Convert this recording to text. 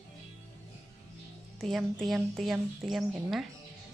เตรียมเตรียมเตรียมเตรียมเห็นไหม